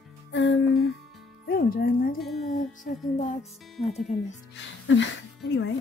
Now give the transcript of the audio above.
Oh, did I land it in the circling box? Oh, I think I missed. Anyway.